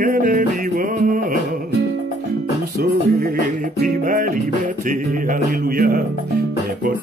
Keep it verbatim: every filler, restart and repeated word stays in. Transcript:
Délivrance pour sauver, puis bye liberté. Alléluia. N'importe.